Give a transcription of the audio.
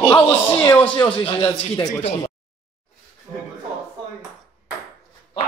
あ、惜しい惜しい惜しい。じゃあチキータ行こう、チキータ。